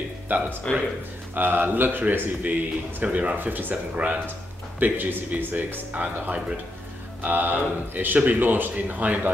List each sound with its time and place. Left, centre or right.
0.3 s speech: right
0.7 s speech: left
1.3 s speech: right